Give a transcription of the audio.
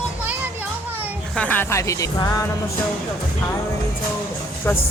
ไหมอะเดี๋ยวไป ถ่ายผิดอีก Crown on my shoulder, I already told her. Trust.